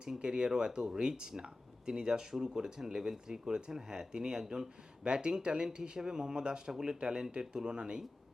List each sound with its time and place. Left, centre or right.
0.2 s speech: right
5.0 s speech: right
6.0 s speech: right